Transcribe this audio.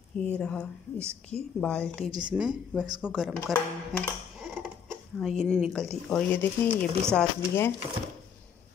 ये रहा इसकी बाल्टी जिसमें वैक्स को गर्म करना है। हाँ, ये नहीं निकलती। और ये देखें, ये भी साथ भी है।